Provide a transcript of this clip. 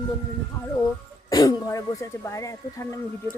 বলবেন। আর ও ঘরে বসে আছে, বাইরে এত ঠান্ডা, আমি ভিডিওটা।